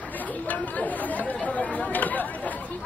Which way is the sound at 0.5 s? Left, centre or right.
Left.